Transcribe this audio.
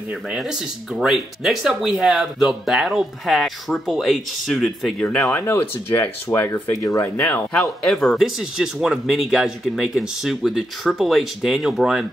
Here, man. This is great. Next up, we have the Battle Pack Triple H suited figure. Now, I know it's a Jack Swagger figure right now. However, this is just one of many guys you can make in suit with the Triple H Daniel Bryan.